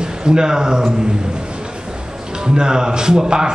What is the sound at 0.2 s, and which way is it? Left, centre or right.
Speech, right.